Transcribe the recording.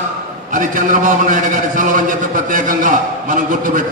అది చంద్రబాబు నాయుడు గారి సెలవు అని చెప్పి ప్రత్యేకంగా మనం గుర్తుపెట్టు.